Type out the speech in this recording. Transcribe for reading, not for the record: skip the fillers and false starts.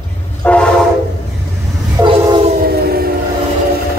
(no speech)